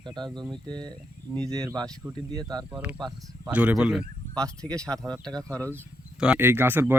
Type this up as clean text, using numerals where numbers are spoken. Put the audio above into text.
কাঠা জমিতে নিজের বাঁশখুঁটি দিয়ে তারপরেও জোরে বলবেন। 5 থেকে 7 হাজার টাকা খরচ। তো এই গাছের বয়স।